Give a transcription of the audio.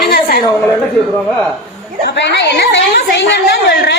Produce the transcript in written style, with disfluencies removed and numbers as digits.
Sir. உங்களை என்ன செய்ய போறாங்க? அப்ப என்ன செய்யணும் செய்யுங்கன்னு தான் சொல்றேன்.